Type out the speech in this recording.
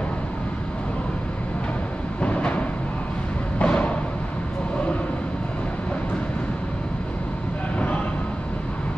(no speech)